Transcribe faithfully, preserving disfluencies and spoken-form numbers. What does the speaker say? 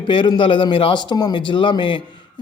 పేరుందా లేదా, మీ రాష్ట్రము, మీ జిల్లా, మీ.